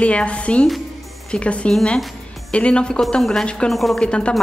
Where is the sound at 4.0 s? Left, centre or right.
Centre.